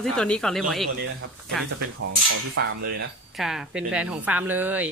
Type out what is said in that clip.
ที่ตัวนี้ก่อนเลยหมอเอก ตัวนี้นะครับตัวนี้จะเป็นของที่ฟาร์มเลยนะ ค่ะ เป็นแบรนด์ของฟาร์มเลย